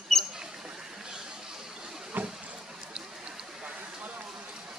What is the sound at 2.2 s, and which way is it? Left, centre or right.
Boat, right.